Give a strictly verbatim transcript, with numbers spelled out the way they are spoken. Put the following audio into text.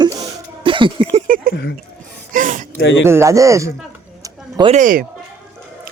রাজেশ কই রে?